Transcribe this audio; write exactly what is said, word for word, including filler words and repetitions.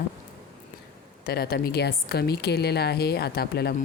तर आता मी गॅस कमी केलेला आहे. आता आपल्याला.